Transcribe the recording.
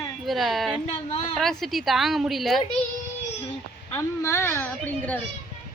இவரை அட்ராசிட்டி தாங்க முடியல. அம்மா அப்படிங்கிறாரு.